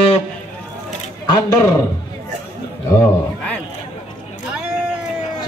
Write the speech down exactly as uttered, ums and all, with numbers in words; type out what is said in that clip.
Under. Oh.